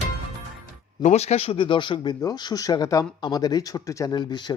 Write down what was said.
নমস্কার সুধী দর্শকবৃন্দ, সুস্বাগতম আমাদের এই ছোট্ট চ্যানেল বিশ্বের।